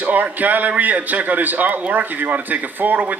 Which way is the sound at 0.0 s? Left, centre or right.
Right.